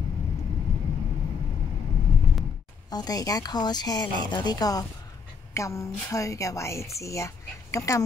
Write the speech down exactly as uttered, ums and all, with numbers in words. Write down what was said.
我哋而家 call 車嚟到呢個禁區嘅位置啊，咁禁。